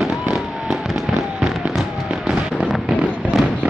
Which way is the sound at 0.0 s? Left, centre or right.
Centre.